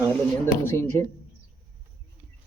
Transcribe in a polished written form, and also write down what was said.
હાલરની અંદરનું સીન છે.